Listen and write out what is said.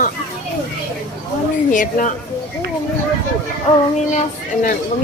บ่มีเห็ดเนาะ โอ้ บ่มีแนวอันนั้น บ่ม